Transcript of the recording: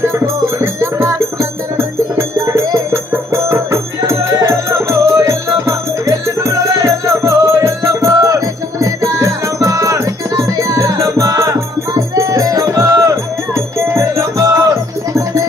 ఎల్లమ్మ అందరి నుండి ఎల్లారే ఎల్లమ్మో. దేశము లేదా ఎక్కడాడయా? అమ్మాయివే.